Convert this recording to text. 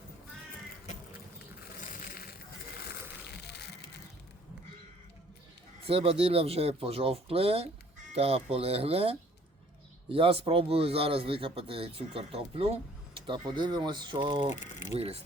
Це бадилля вже пожовкле та полегле. Я спробую зараз викопати цю картоплю та подивимось, що виросло.